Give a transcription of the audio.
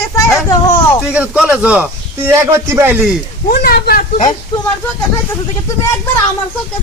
চাই দেখো। তুই গেছিস কলেজ, তুই একবার কি পাইলি? হুন আব্বা, তুমি তোমার চোখে যাইতেছো দেখে তুমি একবার আমার চোখে।